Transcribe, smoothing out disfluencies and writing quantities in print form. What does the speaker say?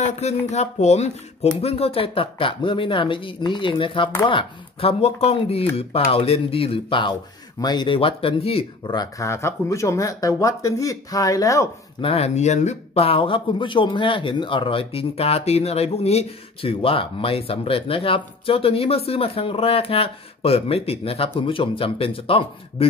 ากขึ้นครับผมเพิ่งเข้าใจตรรกะเมื่อไม่นานมานี้เองนะครับว่าคำว่ากล้องดีหรือเปล่าเลนส์ดีหรือเปล่าไม่ได้วัดกันที่ราคาครับคุณผู้ชมฮะแต่วัดกันที่ถ่ายแล้วหน้าเนียนหรือเปล่าครับคุณผู้ชมฮะเห็นรอยตีนกาตีนอะไรพวกนี้ถือว่าไม่สำเร็จนะครับเจ้าตัวนี้เมื่อซื้อมาครั้งแรกฮะเปิดไม่ติดนะครับคุณผู้ชมจำเป็นจะต้องดึง